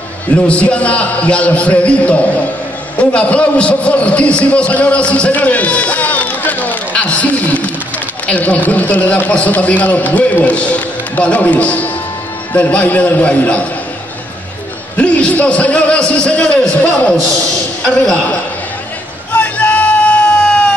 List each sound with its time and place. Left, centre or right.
0.4 s a man's voice: left
15.0 s a man's voice: centre
19.3 s hubbub: left